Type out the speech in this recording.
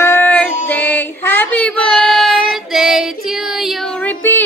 Birthday, happy birthday to you. Repeat.